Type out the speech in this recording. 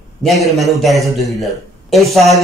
Niyə görə məni o dərəcə döyürlər? Ev sahibi.